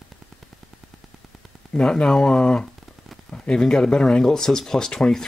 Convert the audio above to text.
Now, I even got a better angle. It says plus 23.